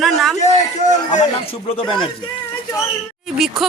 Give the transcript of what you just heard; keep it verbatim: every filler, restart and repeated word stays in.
আপনার নাম? আমার নাম সুব্রত ব্যানার্জি। এই বিক্ষোভ।